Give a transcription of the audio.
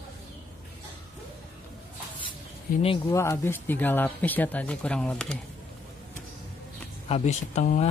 Ini gua habis 3 lapis ya tadi kurang lebih. Habis setengah.